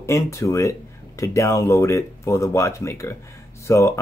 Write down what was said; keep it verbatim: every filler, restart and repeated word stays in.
Into it to download it for the watchmaker. So.